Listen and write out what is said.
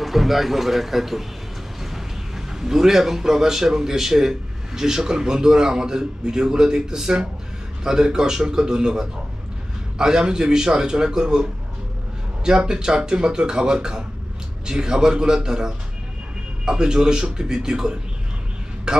রহমতুল্লাহি ওয়া বারাকাতুহু। দূরে এবং প্রবাসে এবং দেশে যে সকল বন্ধুরা আমাদের ভিডিওগুলো দেখতেছেন তাদেরকে অসংখ্য ধন্যবাদ। আজ আমি যে বিষয়ে আলোচনা করব যে আপনি চারটি মাত্র খাবার খান, যে খাবারগুলোর দ্বারা আপনি যৌনশক্তি বৃদ্ধি করেন।